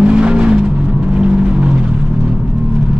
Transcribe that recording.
(no speech)